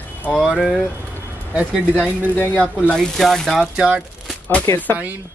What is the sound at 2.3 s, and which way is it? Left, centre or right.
Speech, left.